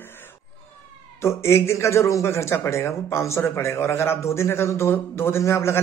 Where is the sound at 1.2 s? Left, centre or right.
Left.